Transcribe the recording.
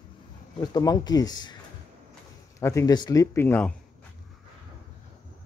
Where's the monkeys? I think they're sleeping now.